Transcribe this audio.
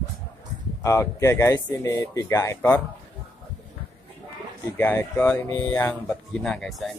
Oke guys, ini 3 ekor. 3 ekor ini yang betina guys ya.